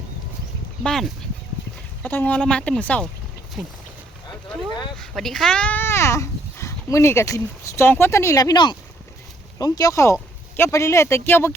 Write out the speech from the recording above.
บ้าน ปตงเรามาแต่มื้อเช้า สวัสดีค่ะ มื้อนี้ก็สิสองคนเท่านี้แหละพี่น้อง ลงเกี่ยวข้าว เกี่ยวไปเรื่อยๆ แต่เกี่ยวบ่